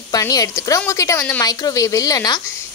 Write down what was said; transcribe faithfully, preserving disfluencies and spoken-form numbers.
பண்ணி எடுத்துக்கிறேன். உங்ககிட்ட வந்து மைக்ரோவேவ் இல்லைன்னா